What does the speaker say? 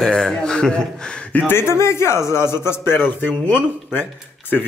É. E tem também aqui, ó, as outras pérolas. Tem um Uno, né? Que você viu.